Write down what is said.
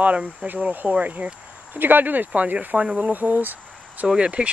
Bottom, there's a little hole right here. What you gotta do in these ponds, you gotta find the little holes. So we'll get a picture.